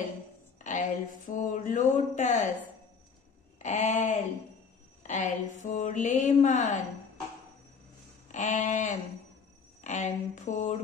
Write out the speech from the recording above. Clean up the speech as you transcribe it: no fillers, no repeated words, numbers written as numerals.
L for lotus. L, L for lemon. M, M for